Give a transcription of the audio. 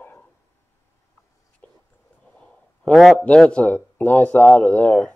Well, that's a nice auto there.